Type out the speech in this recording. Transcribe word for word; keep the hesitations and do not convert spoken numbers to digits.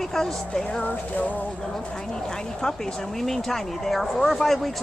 Because they're still little tiny, tiny puppies, and we mean tiny. They are four or five weeks.